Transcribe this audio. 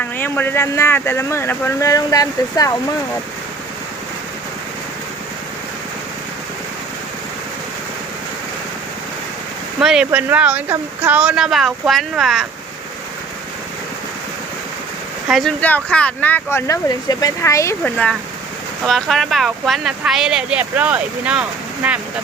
งยังบ่ได้ดำนาแต่ละมื้อนะ พ่อน้องเดือนลงดำแต่เช้ามืด มื้อนี้เพิ่นเว้ากันกับเขานะบ่าวขวัญว่า ให้ซุมเจ้าคาดนาก่อนเด้อ เพิ่นจั่งสิไปไถ เพิ่นว่า เพราะว่าเขานะบ่าวขวัญน่ะไถแล้วเรียบร้อยพี่น้อง น้ำก็